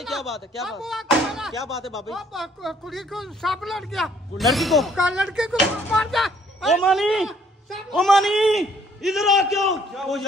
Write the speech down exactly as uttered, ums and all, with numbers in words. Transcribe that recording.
क्या बात है, क्या बात, क्या बात है बाबा? कुड़ी को सांप लड़ गया। लड़की को? लड़के को मार दिया। ओ मानी, ओ मानी, इधर आ। क्यों?